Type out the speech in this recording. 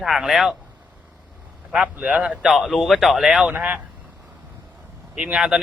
ถ่างแล้ว นะครับ เหลือเจาะรูก็เจาะแล้วนะฮะ ทีมงานตอน